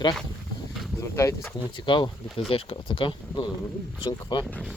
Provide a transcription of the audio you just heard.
Трактор. Звертайтесь, кому цікаво, ДТЗшка отака, ну, Джанкфа.